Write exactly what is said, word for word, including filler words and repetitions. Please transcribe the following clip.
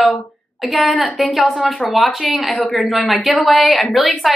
So again, thank y'all so much for watching. I hope you're enjoying my giveaway. I'm really excited.